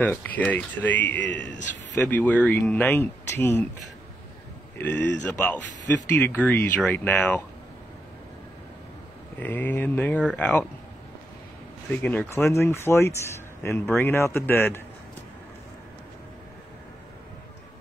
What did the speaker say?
Okay, today is February 19th. It is about 50 degrees right now. And they're out taking their cleansing flights and bringing out the dead.